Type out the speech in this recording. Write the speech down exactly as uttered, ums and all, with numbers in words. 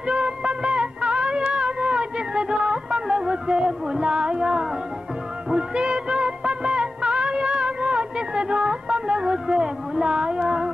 रूप में आया वो जिस रूप में उसे बुलाया, उसी रूप में आया वो जिस रूप में उसे बुलाया।